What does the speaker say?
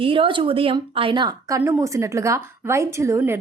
ఈ రోజు ఉదయం ఆయన కన్నుమూసినట్లుగా వైద్యులు.